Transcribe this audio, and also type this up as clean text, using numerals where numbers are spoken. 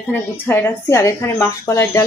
এখানে গুছায় রাখছি। আর এখানে মাসকলার ডাল।